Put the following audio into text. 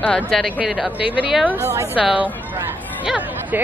dedicated update videos. So yeah.